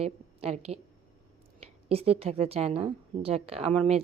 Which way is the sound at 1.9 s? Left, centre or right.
Right.